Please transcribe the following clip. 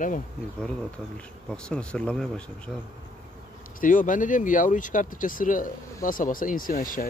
Ama. Yukarı da atabilir. Baksana sırlamaya başlamış abi. İşte yo, ben de diyorum ki yavruyu çıkarttıkça sırrı basa basa insin aşağıya.